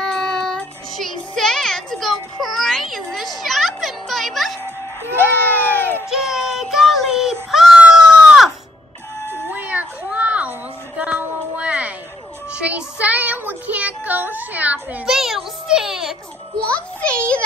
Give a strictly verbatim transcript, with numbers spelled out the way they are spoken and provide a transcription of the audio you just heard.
She said to go crazy shopping, baby. Yay! Jigglypuff! Wear clothes, go away. She's saying we can't go shopping. Fiddlesticks! Whoopsie!